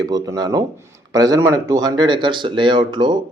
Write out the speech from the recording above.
చేయబోతున్నాను. ప్రజెంట్ మనకు 200 ఎకర్స్ లేఅవుట్లో.